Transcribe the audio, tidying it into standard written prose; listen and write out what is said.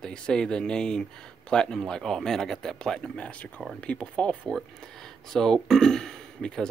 They say the name Platinum like, oh man, I got that Platinum MasterCard, and people fall for it. So because